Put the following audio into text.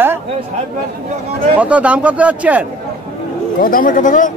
কত দাম কত যাচ্ছেন? দামের কত?